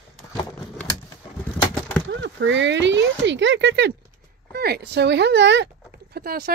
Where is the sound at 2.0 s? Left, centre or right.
Right.